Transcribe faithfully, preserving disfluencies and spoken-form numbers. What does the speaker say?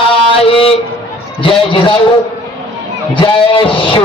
Jai Jijau, Jai Shiv.